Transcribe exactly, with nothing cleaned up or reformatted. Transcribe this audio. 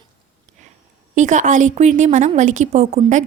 ఇక ఆ లిక్విడ్ని మనం వలికిపోకుండా.